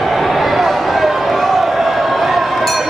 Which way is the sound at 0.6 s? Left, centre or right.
Centre.